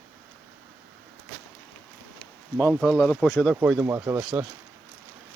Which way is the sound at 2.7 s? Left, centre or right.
Centre.